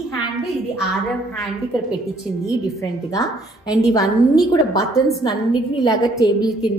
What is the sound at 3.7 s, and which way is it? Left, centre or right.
A woman's voice, centre.